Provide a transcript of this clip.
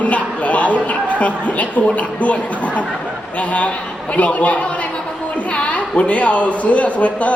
หนักเหรอ เป๋าหนักและตัวหนักด้วย นะฮะ วันนี้ รับรองว่า คุณเอาอะไรมาประมูลคะ วันนี้เอาเสื้อสเวตเตอร์